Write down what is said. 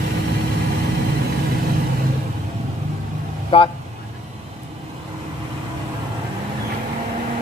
Rồi.